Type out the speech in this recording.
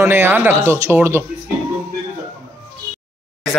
उन्होंने यहाँ रख दो, छोड़ दो।